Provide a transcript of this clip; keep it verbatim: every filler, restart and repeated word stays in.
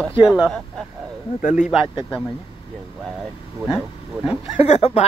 ជិលទៅលីបាច់ទឹកតែមិញ យើងបែគួរទៅគួរទៅ។ បា។